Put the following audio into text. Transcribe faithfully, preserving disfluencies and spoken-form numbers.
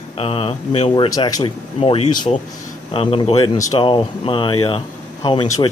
uh, mill where it's actually more useful. I'm gonna go ahead and install my uh, homing switch.